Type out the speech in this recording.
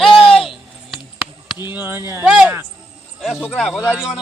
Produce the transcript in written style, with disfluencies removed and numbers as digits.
એ છોકરા, આગો જાજો.